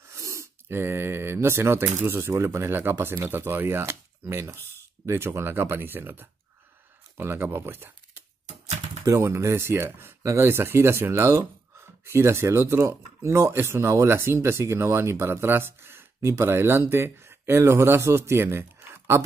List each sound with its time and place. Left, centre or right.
0.1 s speech: right
9.0 s speech: right